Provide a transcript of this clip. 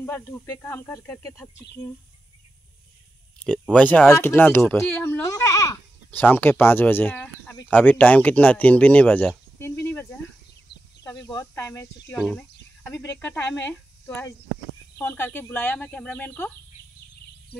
बार धूप पे काम कर करके थक चुकी हूँ। वैसे आज कितना धूप है? हम लोग शाम के 5 बजे। हाँ, अभी टाइम कितना? 3 भी नहीं बजा। 3 भी नहीं बजा, तो अभी बहुत टाइम है छुट्टी होने में। अभी ब्रेक का टाइम है, तो आज फोन करके बुलाया मैं कैमरामैन को।